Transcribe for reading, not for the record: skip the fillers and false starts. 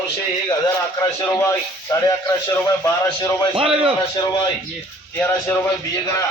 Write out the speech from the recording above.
900, 1000, 1100 रुपये, 1150 रुपये, 1200 रुपये, 1250 रुपये, 1300 रुपये, बी करा.